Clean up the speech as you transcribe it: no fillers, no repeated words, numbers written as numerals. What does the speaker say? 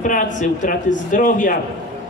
Pracy, utraty zdrowia.